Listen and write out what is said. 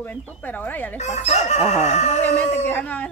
Juventud, pero ahora ya les pasó. Ajá. No, obviamente que ya no van a